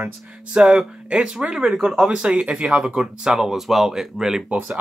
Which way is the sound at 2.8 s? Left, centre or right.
Centre.